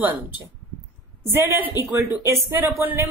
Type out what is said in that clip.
છે. ZF equal to A square upon.